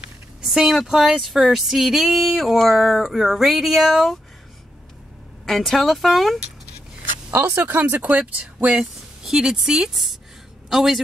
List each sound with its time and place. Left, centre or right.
0.4 s speech: centre
5.4 s speech: centre
7.2 s speech: right
9.2 s a man's voice: centre